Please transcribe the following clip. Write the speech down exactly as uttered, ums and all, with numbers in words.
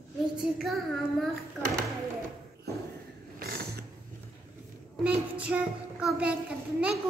Միջիկը համեղ կաթ է։ Մենք չկոպեկ կդնենք։